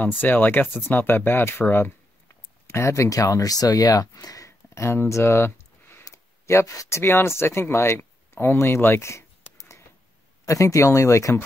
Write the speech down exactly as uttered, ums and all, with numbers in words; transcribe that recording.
On sale. I guess it's not that bad for a advent calendar, so yeah. And, uh, yep, to be honest, I think my only, like, I think the only, like,